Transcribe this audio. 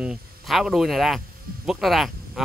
Tháo cái đuôi này ra, vứt nó ra.